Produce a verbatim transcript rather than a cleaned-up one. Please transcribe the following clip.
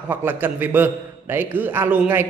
hoặc là cần về bờ. Đấy, cứ alo ngay.